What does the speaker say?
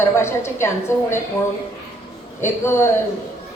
गर्भाशयाचे cancer होऊ नयेत म्हणून एक.